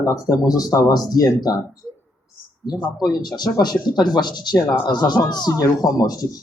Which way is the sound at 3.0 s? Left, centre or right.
Left.